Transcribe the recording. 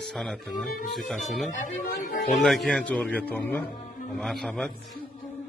San'atini, musiqasini qo'ldan kelgancha o'rgatyapman. Marhamat.